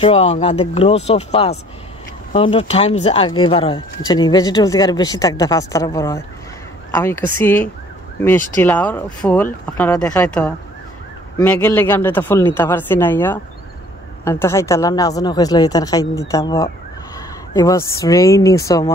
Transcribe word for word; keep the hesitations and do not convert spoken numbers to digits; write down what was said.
Strong and they grow so fast. Hundred times আগে বার হয়, বুঝছেন? ভেজিটেবল থেকে আর বেশি থাকতে ফাস্ট তারা বড় হয়। আমি কুচি মিষ্টি লাউর ফুল আপনারা দেখাই তো মেঘের লেগে আমরা তো ফুল নিতে পারছি না। ইয়া আমি তো খাইতাম না, একজনে কইছিল এটা খাই দিতাম। It was raining so much.